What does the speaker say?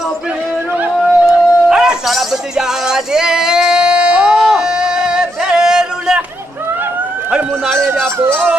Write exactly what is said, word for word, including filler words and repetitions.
અરે સારા બધી જા દે બેરુલે હર મુનાળે જા.